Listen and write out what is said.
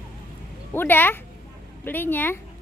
Udah belinya.